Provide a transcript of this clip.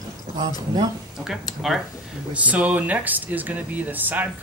No. Okay, all right. So next is going to be the side.